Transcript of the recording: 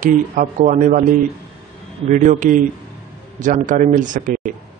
कि आपको आने वाली वीडियो की जानकारी मिल सके।